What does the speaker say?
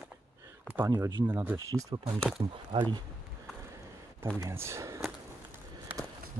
To pani rodzinne nadleśnictwo, pani się tym chwali. Tak więc.